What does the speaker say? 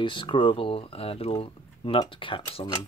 These screwable little nut caps on them.